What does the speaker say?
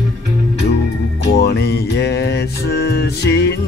如果你也是新。